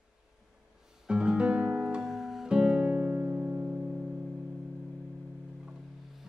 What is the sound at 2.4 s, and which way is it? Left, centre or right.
Music, centre.